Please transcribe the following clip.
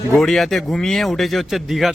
গড়িয়াতে ঘুমিয়ে উঠেছে হচ্ছে দীঘা।